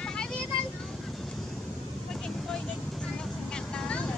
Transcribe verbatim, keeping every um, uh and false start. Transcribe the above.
បាយវាទៅ មកគេអង្គុយដូចងាត់ដែរ។